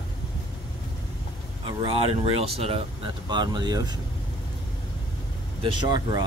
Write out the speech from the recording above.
A rod and reel set up at the bottom of the ocean. The SharkRod.